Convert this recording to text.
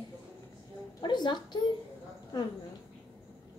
What does that do? I don't know.